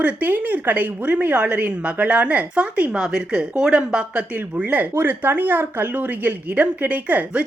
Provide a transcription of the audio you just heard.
ஒரு தேநீர் கடை உரிமையாளரின் மகளான ஃபாத்திமாவிற்கு கோடம்பாக்கத்தில் உள்ள ஒரு தனியார் கல்லூரியில் இடம் கிடைக்க